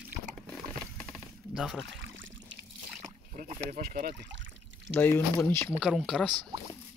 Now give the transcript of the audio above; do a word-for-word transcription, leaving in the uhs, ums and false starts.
Da, frate. Frate, care faci karate. Dar eu nu văd nici măcar un caras.